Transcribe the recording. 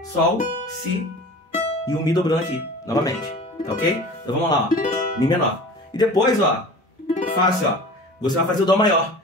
Sol, Si e o Mi dobrando aqui, novamente. Tá ok? Então vamos lá, ó. Mi menor. E depois, ó, fácil, ó. Você vai fazer o Dó maior.